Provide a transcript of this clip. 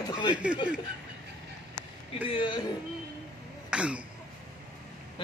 Ini.